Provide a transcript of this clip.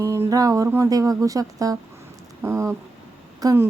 ड्रावरमध्ये बघू शकता.